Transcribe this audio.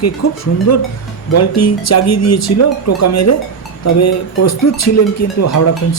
খুব সুন্দর বলটি চাগিয়ে দিয়েছিল টোকা মেরে, তবে প্রস্তুত ছিলেন কিন্তু হাওড়া ফ্রেন্ডস।